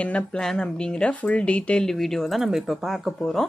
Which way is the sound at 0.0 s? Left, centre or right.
Left.